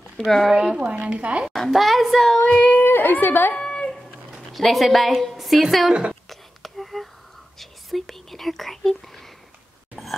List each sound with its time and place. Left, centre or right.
0.2 s speech: centre
0.6 s a woman's voice: centre
1.5 s speech: centre
2.5 s a sound: left
2.8 s speech: left
3.5 s a sound: left
4.3 s a woman's voice: centre
6.2 s whispering: centre
7.5 s speech: centre
10.0 s a sound: centre